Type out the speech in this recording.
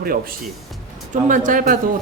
없이 좀만 짧아도.